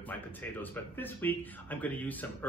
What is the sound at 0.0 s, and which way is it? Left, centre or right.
A man's voice, centre.